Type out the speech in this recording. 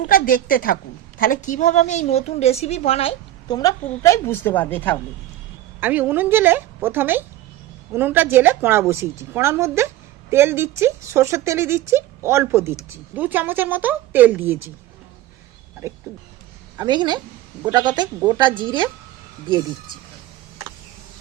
পুরোটা দেখতে থাকুন, তাহলে কিভাবে আমি এই নতুন রেসিপি বানাই তোমরা পুরোটাই বুঝতে পারবে। তাহলে আমি উনুন জেলে প্রথমেই উনুনটা জেলে কোড়া বসিয়েছি। কোড়ার মধ্যে তেল দিচ্ছি, সর্ষের তেলই দিচ্ছি, অল্প দিচ্ছি, 2 চামচের মতো তেল দিয়েছি। আর একটু আমি এখানে গোটা কতে গোটা জিরে দিয়ে দিচ্ছি।